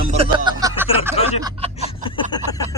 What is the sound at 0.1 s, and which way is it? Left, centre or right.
Snicker, centre.